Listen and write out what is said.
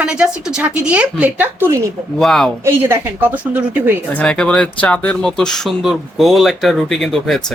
এখানে জাস্ট একটু ঝাঁকি দিয়ে প্লেটটা তুলে নিব। ওয়াও, এই যে দেখেন কত সুন্দর রুটি হয়ে গেছে। দেখেন একেবারে চাঁদের মতো সুন্দর গোল একটা রুটি কিন্তু হয়েছে।